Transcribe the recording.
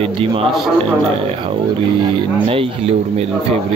Dimanche, ene hawri 4 lewru meɗen février.